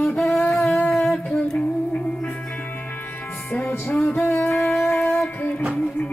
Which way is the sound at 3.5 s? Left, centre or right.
Left.